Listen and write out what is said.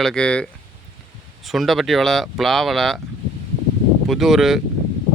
எங்களுக்கு சுண்டப்பட்டி வலை, பிளாவலை, புதூர்.